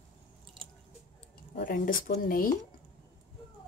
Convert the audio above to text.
ஒரு 2 ஸ்பூன் நெய்.